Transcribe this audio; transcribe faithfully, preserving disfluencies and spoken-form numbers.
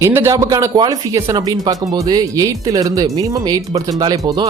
இந்த ஜாபுக்கான குவாலிஃபிகேஷன் அப்படின்னு பார்க்கும்போது எயித்துல இருந்து மினிமம் எயித் படிச்சிருந்தாலே போதும்.